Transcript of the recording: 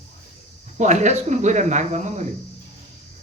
వాళ్ళు వేసుకుని పోయారు, నాకు సంబంధం లేదు.